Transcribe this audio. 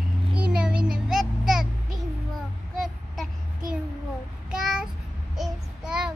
Ina, ina, veta, timo, kota, timo, kas, esta.